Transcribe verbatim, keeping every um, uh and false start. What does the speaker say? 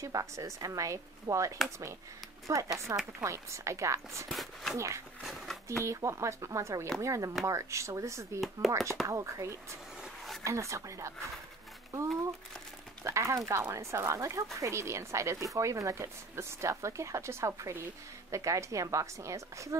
Two boxes, and my wallet hates me. But that's not the point. I got, yeah, the, what month, month are we in? We are in the March, so this is the March Owlcrate. And let's open it up. Ooh, I haven't got one in so long. Look how pretty the inside is. Before we even look at the stuff, look at how just how pretty the guide to the unboxing is.